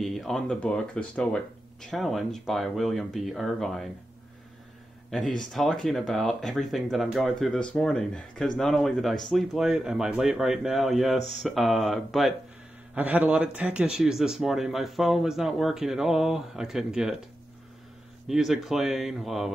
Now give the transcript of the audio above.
On the book, The Stoic Challenge by William B. Irvine. And he's talking about everything that I'm going through this morning, because not only did I sleep late, am I late right now? Yes, but I've had a lot of tech issues this morning. My phone was not working at all. I couldn't get music playing while I